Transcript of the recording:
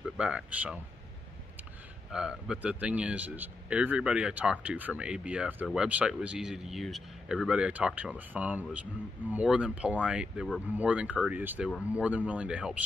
It back. So, but the thing is everybody I talked to from ABF, their website was easy to use. Everybody I talked to on the phone was more than polite. They were more than courteous. They were more than willing to help.